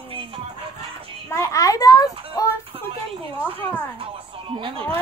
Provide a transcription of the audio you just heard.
My eyebrows are freaking blonde. No, they're not.